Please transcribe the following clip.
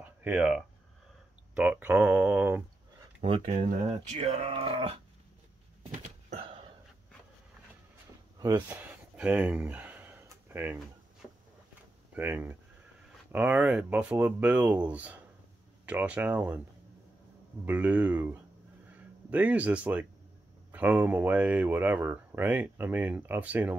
Here. .com. Looking at ya. With ping, ping, ping. All right, Buffalo Bills. Josh Allen. Blue. They use this like home, away, whatever, right? I mean, I've seen them.